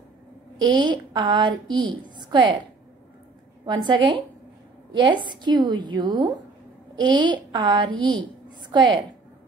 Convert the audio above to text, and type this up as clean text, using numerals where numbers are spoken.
A R E, square. Once again, S Q U A R E, square.